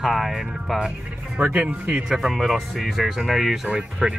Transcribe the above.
Behind, but we're getting pizza from Little Caesars and they're usually pretty